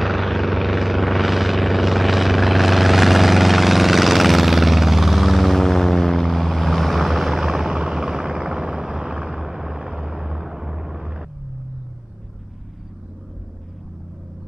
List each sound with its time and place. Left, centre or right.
0.0 s vehicle: centre